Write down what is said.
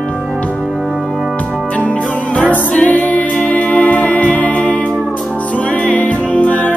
And your mercy, sweet.